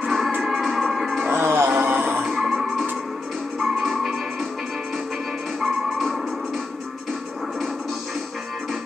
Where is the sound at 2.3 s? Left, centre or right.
Centre.